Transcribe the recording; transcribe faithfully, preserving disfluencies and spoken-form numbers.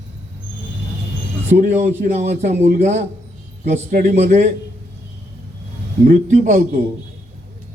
सूर्यवंशी नावाचा मुलगा कस्टडीमध्ये मृत्यू पावतो.